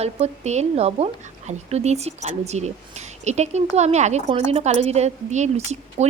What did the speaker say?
অল্প তেল, লবণ আর একটু দিয়েছি কালো জিরে। এটা কিন্তু আমি আগে কোনোদিনও কালো জিরে দিয়ে লুচি করি।